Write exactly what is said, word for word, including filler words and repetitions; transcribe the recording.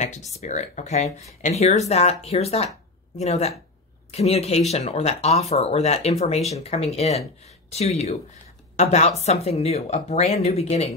To spirit, okay? And here's that, here's that, you know, that communication or that offer or that information coming in to you about something new, a brand new beginning.